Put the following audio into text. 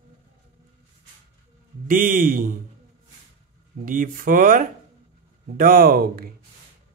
D. D for dog.